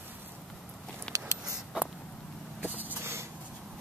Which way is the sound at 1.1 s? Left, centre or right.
Centre.